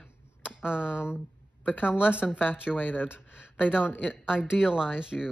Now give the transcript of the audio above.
become less infatuated. They don't idealize you.